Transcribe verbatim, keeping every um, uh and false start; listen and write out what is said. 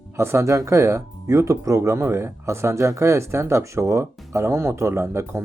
Hasan Can Kaya YouTube programı ve Hasan Can Kaya Stand Up Show'u arama motorlarında.